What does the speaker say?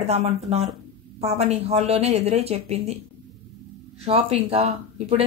పెడదామంటున్నారు. పావని హాల్లోనే ఎదురై చెప్పింది. షాపింగా? ఇప్పుడే.